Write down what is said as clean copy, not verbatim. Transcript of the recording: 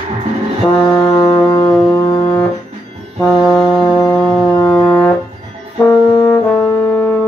(no speech)